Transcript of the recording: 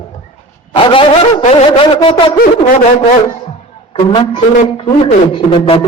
আজ আমার ছেলেটার কথা কি মনে করছ? তোমার ছেলের কি হয়েছিল দাদু?